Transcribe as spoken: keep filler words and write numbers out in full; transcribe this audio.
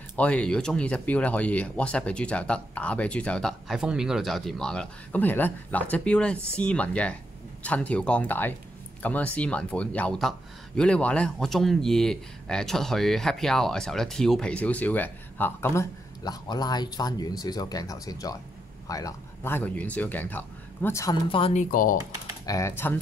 可以如果中意隻錶咧，可以 WhatsApp 俾豬仔又得，打俾豬仔又得，喺封面嗰度就有電話噶啦。咁其實咧，嗱，隻錶咧斯文嘅，襯條鋼帶咁樣斯文款又得。如果你話咧，我中意誒出去 happy hour 嘅時候咧，調皮少少嘅嚇，咁咧嗱，我拉翻遠少少鏡頭先，再係啦，拉個遠少少鏡頭，咁啊襯翻呢個誒、呃、襯。